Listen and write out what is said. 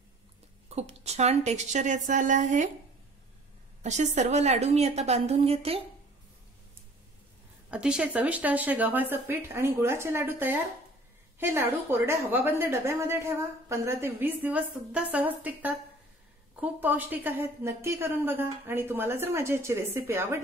खूप छान टेक्स्चर याचा आला आहे. असे सर्व लाडू मी आता बांधून घेते. अतिशय चविष्ट असे गव्हाचं पीठ आणि गुळाचे लाडू तयार. हे लाडू कोरड्या हवाबंद डब्यामध्ये ठेवा. 15 ते 20 दिवस सुद्धा सहज टिकतात. खूप पौष्टिक आहेत, नक्की करून बघा. आणि तुम्हाला जर माझी आजची रेसिपी आवडली